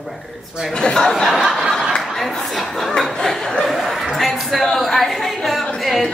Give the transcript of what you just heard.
Records, right? And so I hang up and